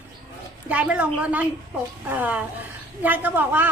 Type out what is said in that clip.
ยายไม่ลงรถนะ ยายก็บอกว่า